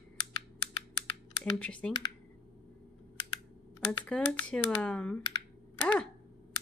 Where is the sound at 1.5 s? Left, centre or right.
Centre.